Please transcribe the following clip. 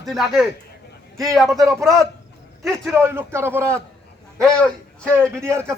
দিন আগে কি আমাদের অপরাধ কি ছিল? ওই লোকটার অপরাধ এই সে মিডিয়ার কাছে।